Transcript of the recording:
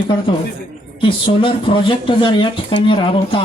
करतो की solar project जर या ठिकाणी राबवता.